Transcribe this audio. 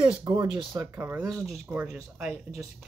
This gorgeous slipcover. This is just gorgeous. I just